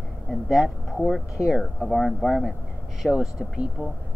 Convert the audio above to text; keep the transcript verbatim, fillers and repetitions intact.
And that poor care of our environment shows to people.